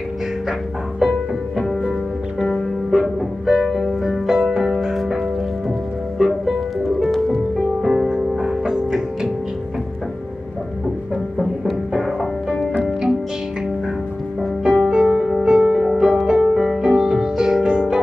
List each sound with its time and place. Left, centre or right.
0.5 s music: centre
2.9 s music: centre
6.8 s music: centre
7.8 s music: centre
11.3 s music: centre
14.6 s music: centre